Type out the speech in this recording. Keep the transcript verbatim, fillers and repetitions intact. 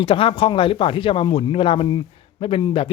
สภาพคล่องอะไรหรือเปล่าที่จะมาหมุนเวลามันไม่เป็นแบบ